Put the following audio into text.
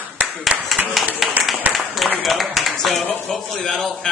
There you go. So hopefully that'll